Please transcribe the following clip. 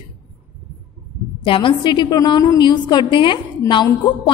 Demonstrative pronoun हम use करते हैं नाउन को।